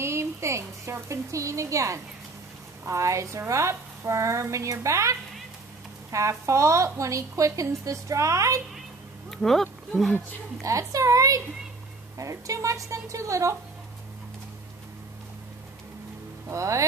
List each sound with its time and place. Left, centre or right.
0.0 s a woman's voice: right
6.1 s a woman's voice: right
9.3 s speech: centre
10.6 s a woman's voice: right
16.4 s a woman's voice: right